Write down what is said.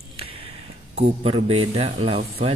Ku perbeda lafad.